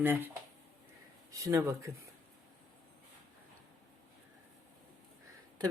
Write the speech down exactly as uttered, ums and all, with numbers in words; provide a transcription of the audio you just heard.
Şuna bakın.